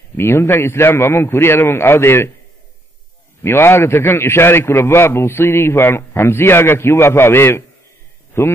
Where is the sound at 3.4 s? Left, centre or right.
Left.